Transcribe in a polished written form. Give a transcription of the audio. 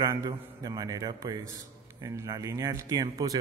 De manera pues en la línea del tiempo se